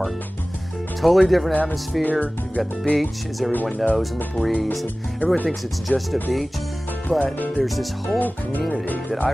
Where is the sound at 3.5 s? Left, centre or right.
Left.